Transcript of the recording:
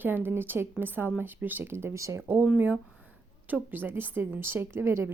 Kendini çekme, salma hiçbir şekilde bir şey olmuyor. Çok güzel istediğimiz şekli verebiliyoruz.